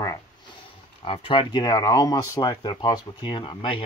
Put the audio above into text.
All right. I've tried to get out all my slack that I possibly can. I may